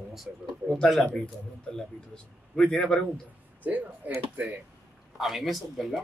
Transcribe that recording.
No sé, pero Pregúntale a Pito, pregúntale a Pito eso. Luis, ¿tiene preguntas? Sí, no, a mí me, ¿verdad?